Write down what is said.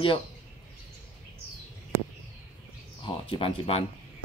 药，吼，1万1万。